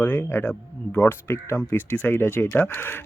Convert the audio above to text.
একটা broad spectrum pesticide আছে এটা।